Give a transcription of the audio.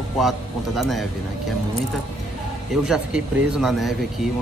4 por conta da neve, né? Que é muita. Eu já fiquei preso na neve aqui.